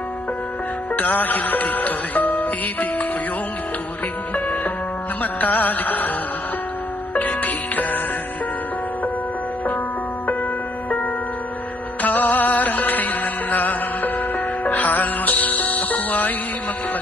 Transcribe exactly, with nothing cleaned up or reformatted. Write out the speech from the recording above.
Dahil dito'y ibig ko yung ituring na matalik kong kaibigan. Parang kailan lang halos ako ay magpa